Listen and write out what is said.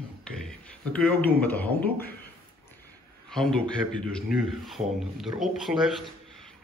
Oké, dat kun je ook doen met de handdoek. Handdoek heb je dus nu gewoon erop gelegd.